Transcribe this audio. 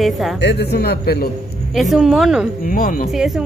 Esa. Esta es una pelota. Es un mono. Un mono. Sí, es un